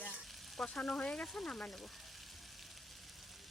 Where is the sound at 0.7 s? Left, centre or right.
Centre.